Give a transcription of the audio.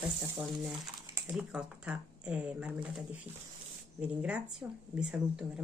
Questa con ricotta e marmellata di fichi. Vi ringrazio, vi saluto veramente.